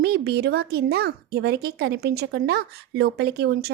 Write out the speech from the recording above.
మీ బీరువా కింద ఎవరికీ కనిపించకుండా లోపలికి ఉంచాలి.